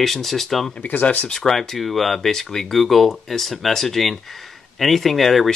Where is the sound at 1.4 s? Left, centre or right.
Centre.